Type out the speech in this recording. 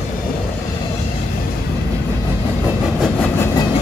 (no speech)